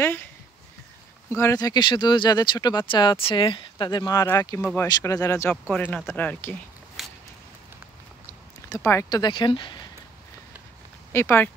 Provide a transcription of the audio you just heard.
ঘরে থাকে শুধু যাদের ছোট বাচ্চা আছে তাদের মারা কিংবা বয়স্করা যারা জব করে না তারা আর কি। তো পার্কটা দেখেন, এই পার্ক।